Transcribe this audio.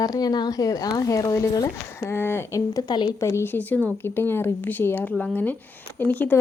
കാരണം ഞാൻ ആ ഹെയർ ഓയിലുകൾ എന്റെ തലയിൽ പരീക്ഷിച്ച് നോക്കിയിട്ടേ ഞാൻ റിവ്യൂ ചെയ്യാറുള്ളൂ. അങ്ങനെ എനിക്കിത്.